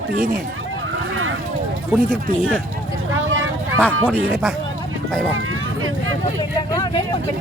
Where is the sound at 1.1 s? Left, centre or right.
Right.